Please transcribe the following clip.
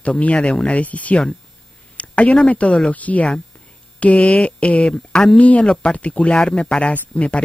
Anatomía de una decisión, hay una metodología que a mí en lo particular me parece.